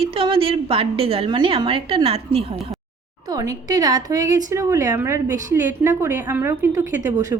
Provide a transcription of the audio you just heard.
এই তো আমাদের বার্থডে গার্ল, মানে আমার একটা নাতনি হয়। তো অনেকটাই রাত হয়ে গেছিলো বলে আমরা আর বেশি লেট না করে আমরাও কিন্তু খেতে বসে।